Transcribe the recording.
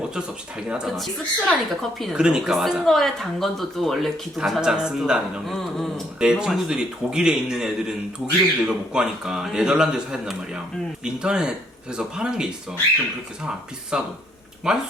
어쩔 수 없이 달긴 하잖아. 그치, 씁쓸하니까 커피는. 그 그러니까 맞아. 쓴 거에 단 건 또 원래 기똥차잖아. 단짠 쓴단 이런 게 또. 내 친구들이 독일에 있는 애들은 독일에서도 이걸 못 구하니까 네덜란드에서 사야 된단 말이야. 인터넷에서 파는 게 있어. 그럼 그렇게 사. 비싸도. 맛있어.